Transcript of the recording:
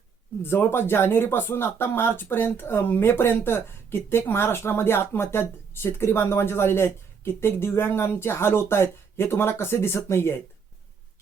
जवळपास जानेवारीपासून आता मार्चपर्यंत, मेपर्यंत कित्येक महाराष्ट्रामध्ये आत्महत्या शेतकरी बांधवांच्या झालेल्या आहेत, कित्येक दिव्यांगांचे हाल होत आहेत, हे तुम्हाला कसे दिसत नाही आहेत?